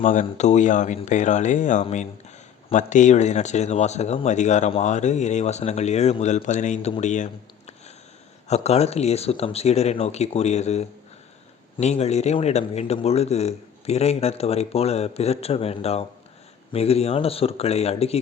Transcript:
மகன், தூய ஆவியின் பெயராலே ஆமீன். மத்தேயு எழுதிய நற்செய்தி வாசகம், அதிகாரம் 6, இறைவசனங்கள் 7 முதல் 15 முடிய. அக்காலத்தில் இயேசு தம் சீடரை நோக்கி கூறியது: நீங்கள் இறைவனிடம் வேண்டும் பொழுது பிற இனத்தவரைப் போல பிதற்ற வேண்டாம். மிகுதியான சொற்களை அடுக்கிக்